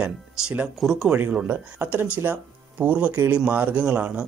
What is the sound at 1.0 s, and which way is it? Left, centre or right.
Speech, right.